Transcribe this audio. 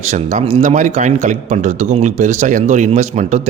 தான். இந்த மாதிரி காயின் கலெக்ட் பண்ணுறதுக்கு உங்களுக்கு பெருசாக எந்த ஒரு இன்வெஸ்ட்மெண்ட்டும்.